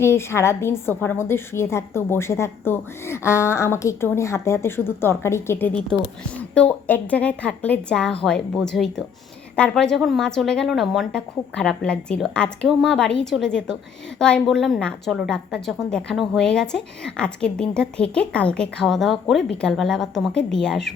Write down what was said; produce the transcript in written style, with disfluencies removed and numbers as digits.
সারাদিন সোফার মধ্যে শুয়ে থাকতো, বসে থাকতো, আমাকে একটুখানি হাতে হাতে শুধু তরকারি কেটে দিত। তো এক জায়গায় থাকলে যা হয় বোঝোই তো। তারপরে যখন মা চলে গেল না, মনটা খুব খারাপ লাগছিল। আজকেও মা বাড়িই চলে যেত, তো আমি বললাম না চলো, ডাক্তার যখন দেখানো হয়ে গেছে আজকের দিনটা থেকে কালকে খাওয়া দাওয়া করে বিকালবেলা আবার তোমাকে দিয়ে আসবো।